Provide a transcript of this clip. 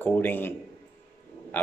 Coding.